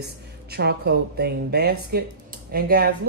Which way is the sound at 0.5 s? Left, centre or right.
Right.